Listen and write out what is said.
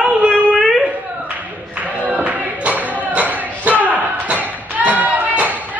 Louie! Shut up!